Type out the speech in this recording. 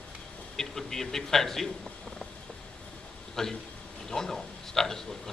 It could be a big fat zero because you don't know stardust.